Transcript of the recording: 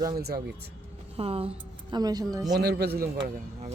জামিল চাও ইচ্ছা। হ্যাঁ, আপনার সুন্দর। মনের উপরে জুলুম করা যায় না।